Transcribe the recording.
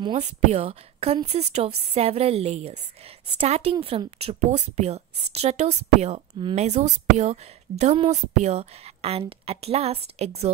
Atmosphere consists of several layers, starting from troposphere, stratosphere, mesosphere, thermosphere, and at last exosphere.